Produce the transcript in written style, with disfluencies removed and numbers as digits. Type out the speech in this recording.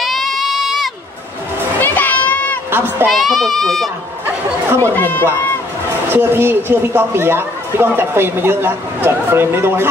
Upstairs ข้างบนสวยกว่า ข้างบนเห็นกว่า เชื่อพี่ เชื่อพี่ก้องปิยะ พี่ก้องจัดเฟรมมาเยอะแล้ว จัดเฟรมนี่ต้องให้